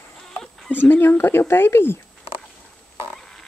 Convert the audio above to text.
Has Mignon got your baby?